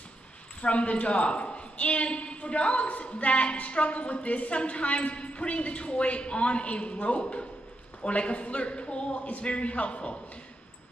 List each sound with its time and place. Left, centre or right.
0.6 s a woman's voice: left